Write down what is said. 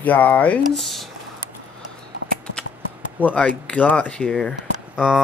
Guys what I got here.